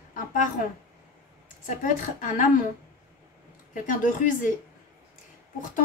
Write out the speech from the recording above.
Un parent. Ça peut être un amant, quelqu'un de rusé. Pourtant,